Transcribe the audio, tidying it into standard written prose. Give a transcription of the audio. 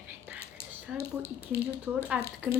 Evet arkadaşlar, bu ikinci tur artık.